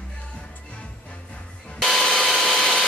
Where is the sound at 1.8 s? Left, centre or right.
Centre.